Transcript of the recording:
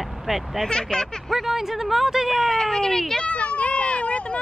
But that's okay. We're going to the mall today! And we're gonna get some Yay, we're at the